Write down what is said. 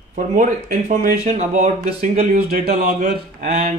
For more information about the single-use data logger and